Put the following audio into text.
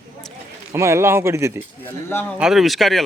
ಅಮ್ಮ, ಎಲ್ಲ ಹಾವು ಕಡಿತೈತಿ. ಎಲ್ಲ. ಆದ್ರೆ ವಿಷಕಾರಿ ಅಲ್ಲ.